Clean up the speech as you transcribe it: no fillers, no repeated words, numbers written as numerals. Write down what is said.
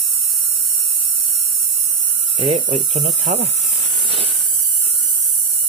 Esto no estaba.